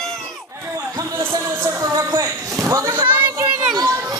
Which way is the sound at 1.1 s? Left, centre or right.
Right.